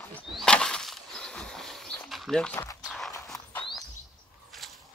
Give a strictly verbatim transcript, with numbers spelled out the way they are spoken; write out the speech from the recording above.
లేవు.